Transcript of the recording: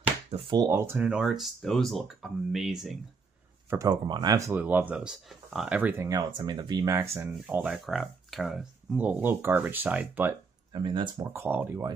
The full alternate arts, those look amazing for Pokemon. I absolutely love those. Everything else, I mean, the VMAX and all that crap, kind of a little garbage side, but I mean, that's more quality-wise.